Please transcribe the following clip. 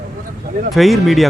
Fair media.